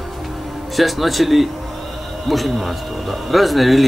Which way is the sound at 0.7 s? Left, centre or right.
Centre.